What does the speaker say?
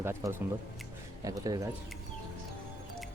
গাছ কত সুন্দর, এক বছরের গাছ।